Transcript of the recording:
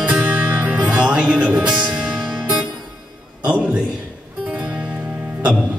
Ah, you know it's only a